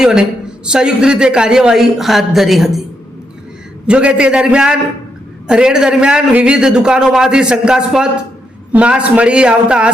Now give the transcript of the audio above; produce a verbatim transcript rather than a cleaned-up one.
સંયુક્ત રીતે કાર્યવાહી હાથ ધરી હતી. જોકે તે દરમિયાન રેડ દરમિયાન વિવિધ દુકાનોમાંથી શંકાસ્પદ માંસ મળી આવતા.